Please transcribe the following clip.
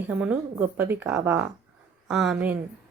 దేహమును గొప్పవి కావా? ఆమెన్.